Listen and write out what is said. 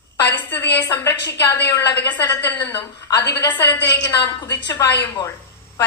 പരിസ്ഥിതിയെ സംരക്ഷിക്കാതെയുള്ള വികസനത്തിൽ നിന്നും അതിവികസനത്തിലേക്ക് നാം കുതിച്ചു പായുമ്പോൾ.